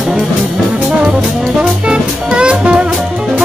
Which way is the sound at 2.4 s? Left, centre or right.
Right.